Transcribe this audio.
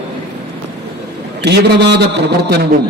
തീവ്രവാദ പ്രവർത്തനവും.